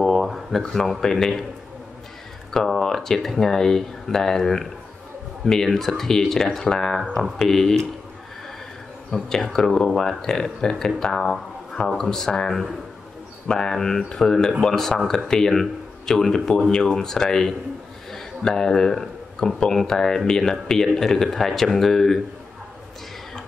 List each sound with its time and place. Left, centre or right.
0.0 s a sound: centre
0.6 s speech: centre
2.5 s speech: centre
9.1 s speech: centre